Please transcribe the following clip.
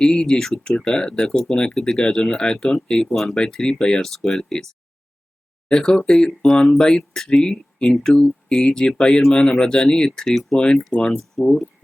এই যে সূত্রটা দেখো, কোন আকৃতিক আয়তনের আয়তন এই 1/3 pi r square h। দেখো, এই 1/3 ইন্টু এই যে পাইয়ের মান আমরা জানি 3.14।